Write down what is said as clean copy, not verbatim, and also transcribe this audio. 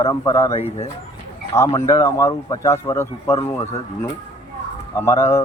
પરંપરા રહી છે. આ મંડળ અમારું 50 વર્ષ ઉપરનું હશે જૂનું. અમારા.